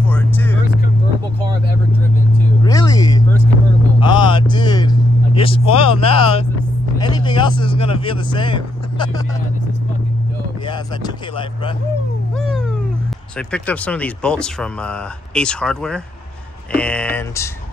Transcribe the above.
For it too. First convertible car I've ever driven too. Really? First convertible. Ah, dude. You're spoiled now. Anything else is gonna feel the same. Dude, yeah, this is fucking dope. Yeah, it's that 2K life, bro. Woo. So I picked up some of these bolts from Ace Hardware, and